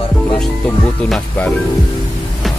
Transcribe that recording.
Terus tumbuh tunas baru.